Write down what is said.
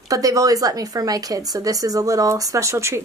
But they've always let me for my kids, so this is a little special treat.